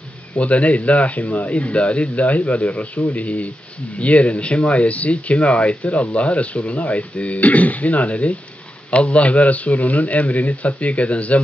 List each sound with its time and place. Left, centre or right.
0.4 s speech: left